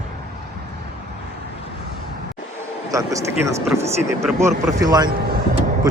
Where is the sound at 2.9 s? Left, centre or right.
Centre.